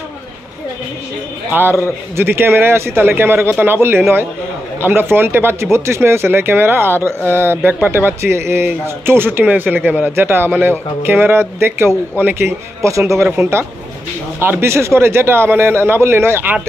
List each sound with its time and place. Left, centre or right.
1.5 s a man's voice: right
10.1 s speech: right